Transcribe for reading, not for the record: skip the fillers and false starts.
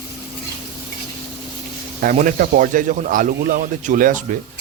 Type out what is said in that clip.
এমন একটা পর্যায়ে যখন আলুগুলো আমাদের চলে আসবে,